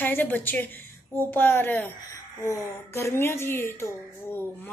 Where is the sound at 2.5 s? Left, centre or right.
Left.